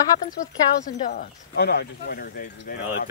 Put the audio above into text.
What happens with cows and dogs? Oh no, I just wonder if they Well, it